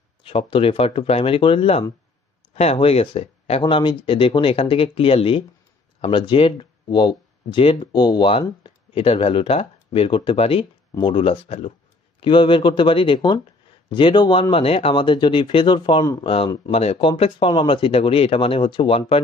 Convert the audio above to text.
সব তো refer to primary করে দিলাম, হ্যাঁ হয়ে গেছে। এখন আমি দেখুন এখান থেকে ক্লিয়ারলি আমরা ZO1 এটার ভ্যালুটা বের করতে পারি, মডুলাস ভ্যালু কীভাবে বের করতে পারি দেখুন, ZO1 মানে আমাদের যদি ফেজর ফর্ম মানে কমপ্লেক্স ফর্ম আমরা চিন্তা করি, এটা মানে হচ্ছে 1.